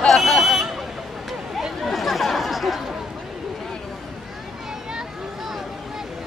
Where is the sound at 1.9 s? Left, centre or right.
Centre.